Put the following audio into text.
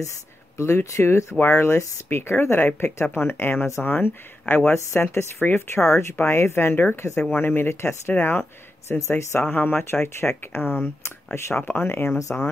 Bluetooth wireless speaker that I picked up on Amazon. I was sent this free of charge by a vendor because they wanted me to test it out since they saw how much I shop on Amazon.